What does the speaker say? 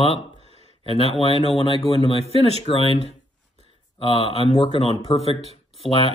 Up. And that way I know when I go into my finish grind, I'm working on perfect flat.